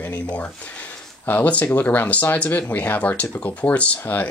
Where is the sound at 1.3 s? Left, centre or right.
Left.